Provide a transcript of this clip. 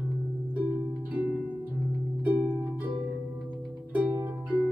(no speech)